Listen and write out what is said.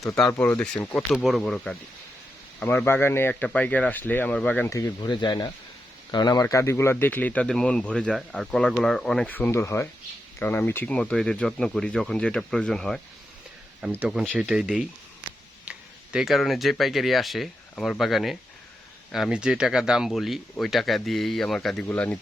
তো তারপরও দেখছেন কত বড় বড় কাঁদি। আমার বাগানে একটা পাইকার আসলে আমার বাগান থেকে ঘুরে যায় না, কারণ আমার কাঁদিগুলা দেখলেই তাদের মন ভরে যায়। আর কলাগুলা অনেক সুন্দর হয়, কারণ আমি ঠিক মতো এদের যত্ন করি, যখন যেটা প্রয়োজন হয় আমি তখন সেটাই দেই। তো এই কারণে যে পাইকারি আসে আমার বাগানে, আমি যে টাকা দাম বলি ওই টাকা দিয়েই আমার কাঁদিগুলা নিতে।